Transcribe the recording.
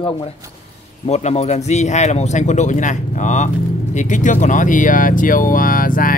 Hông vào đây. Một là màu dàn di, hai là màu xanh quân đội như này. Đó. Thì kích thước của nó thì chiều dài.